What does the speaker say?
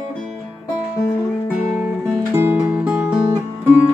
(no speech)